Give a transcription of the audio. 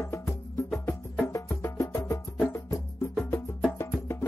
(no speech)